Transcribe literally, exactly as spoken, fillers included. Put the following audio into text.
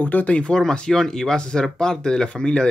Gustó esta información y vas a ser parte de la familia de